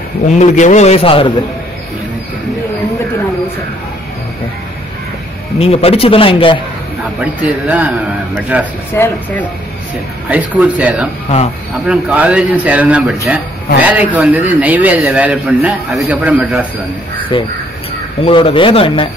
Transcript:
உங்களுக்கு எவ்வளவு வயசு ஆகுறது? எனக்கு 84 வயசு. நீங்க படிச்சதெல்லாம் எங்க? நான் படிச்சதுதான் மெட்ராஸ்ல. Salem. Salem. High school Salem. அப்புறம் காலேஜும் சேலம் தான் படித்தேன். வேலைக்கு வந்தது நெய்வேலியில் வேலை பண்ணேன். அதுக்கப்புறம் மெட்ராஸ்ல வந்தேன். சரி, உங்களோட வேதம் என்ன?